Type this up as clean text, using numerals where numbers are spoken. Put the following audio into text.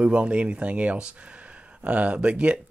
Move on to anything else. But get